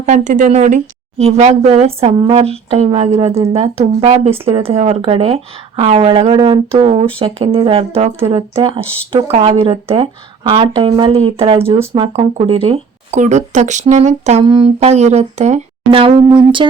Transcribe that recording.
ಕಾಣ್ತಿದೆ ನೋಡಿ. ಇವಾಗ ಬೇರೆ ಸಮ್ಮರ್ ಟೈಮ್ ಆಗಿರೋದ್ರಿಂದ ತುಂಬಾ ಬಿಸಿಲಿರುತ್ತೆ ಹೊರಗಡೆ. ಆ ಒಳಗಡೆ ಅಂತೂ ಸೆಕೆ ನೀರು ಹರ್ದೋಗ್ತಿರುತ್ತೆ, ಅಷ್ಟು ಕಾವಿರುತ್ತೆ. ಆ ಟೈಮಲ್ಲಿ ಈ ತರ ಜ್ಯೂಸ್ ಮಾಡ್ಕೊಂಡು ಕುಡೀರಿ. ಕುಡಿದ ತಕ್ಷಣನೇ ತಂಪಾಗಿರುತ್ತೆ. ನಾವು ಮುಂಚೆ.